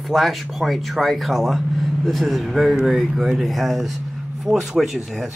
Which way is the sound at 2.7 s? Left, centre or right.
Centre.